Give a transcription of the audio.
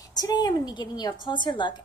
Today I'm going to be giving you a closer look